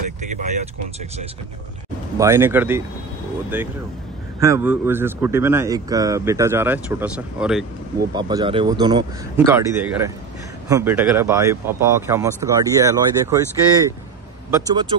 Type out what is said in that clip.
देखते हैं कि भाई आज कौन सी एक्सरसाइज करने वाले हैं। भाई ने कर दी, वो देख रहे हो, हाँ, वो उस स्कूटी में ना एक बेटा जा रहा है छोटा सा, और एक वो पापा जा रहे हैं, वो दोनों गाड़ी देख रहे हैं। बेटा कह रहा है भाई पापा क्या मस्त गाड़ी है, एलॉय देखो इसके। बच्चों बच्चों।